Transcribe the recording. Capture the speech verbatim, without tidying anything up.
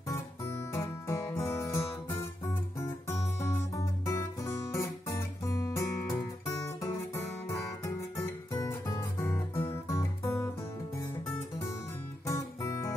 (no speech)